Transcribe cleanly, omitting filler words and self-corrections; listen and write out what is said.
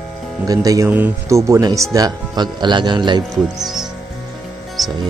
Maganda yung tubo ng isda pag alagang live foods. So, ayan.